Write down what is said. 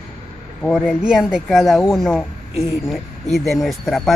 Por el bien de cada uno y de nuestra patria.